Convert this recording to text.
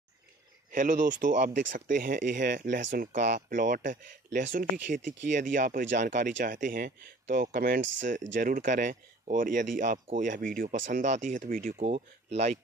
Hello दोस्तों, आप देख सकते हैं यह है लहसुन का प्लॉट। लहसुन की खेती की यदि आप जानकारी चाहते हैं तो कमेंट्स ज़रूर करें और यदि आपको यह वीडियो पसंद आती है तो वीडियो को लाइक।